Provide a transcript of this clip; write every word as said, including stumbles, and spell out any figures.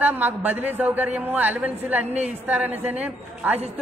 మాకు బదిలీ సౌకర్యము, అలవెన్సీలు అన్నీ ఇస్తారనేసి అని ఆశిస్తూ.